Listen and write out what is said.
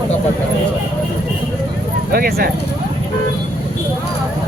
Okay sir.